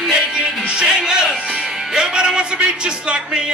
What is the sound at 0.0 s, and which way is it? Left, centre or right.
Music, centre.